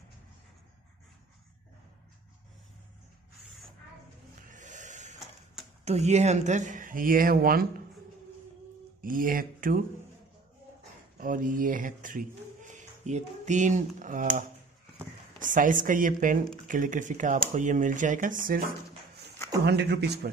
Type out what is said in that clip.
तो ये है अंतर, ये है 1, ये है 2 और ये है 3। ये 3 साइज का ये पेन कैलीग्राफी का आपको ये मिल जाएगा सिर्फ 200 रुपीज़ पर।